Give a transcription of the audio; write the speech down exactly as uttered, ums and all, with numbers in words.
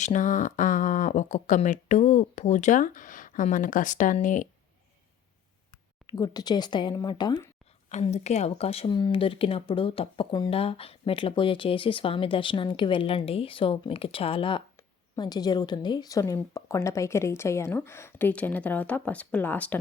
ఒక్కొక్క మెట్టు పూజ మన కష్టాన్ని గుర్తు చేస్తాయి అన్నమాట. అందుకే అవకాశం దొరికినప్పుడు తప్పకుండా మెట్ల పూజ చేసి స్వామి దర్శనానికి వెళ్ళండి. సో మీకు చాలా మంచి జరుగుతుంది. సో నేను కొండపైకి రీచ్ అయ్యాను. రీచ్ అయిన తర్వాత పసుపు లాస్ట్.